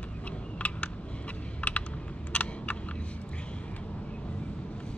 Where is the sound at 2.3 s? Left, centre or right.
Left.